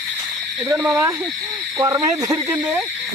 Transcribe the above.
ఎందుకంటే మామ కొరమే దొరికింది.